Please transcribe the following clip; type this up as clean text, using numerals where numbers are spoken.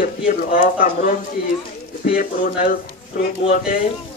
ភាពល្អសមរម្យ ជីវភាពរស់នៅស្រួលបួលទេ។